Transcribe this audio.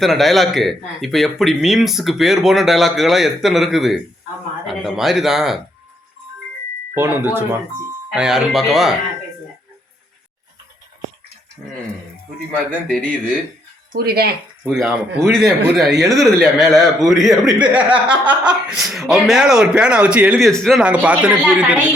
எத்தனை டைலாக்கு இப்ப எப்படி மீம்ஸுக்கு பேர் போன டைலாக்குகளா எத்தனை இருக்குது. ஆமா, அது அந்த மாதிரி தான். போன் வந்துருச்சுமா? நான் யாருன்னு பார்க்கவா? பேசுங்க. பூரி மாதிரி தான் தெரியுது. பூரிதான். பூரி, ஆமா, பூரி தான், பூரி தான். எழுதுறது இல்லையா மேல பூரி அப்படின்னு? அவன் மேல ஒரு பேனா வச்சு எழுதி வச்சுட்டுனா நாங்க பார்த்தோன்னே பூரி. கடையில.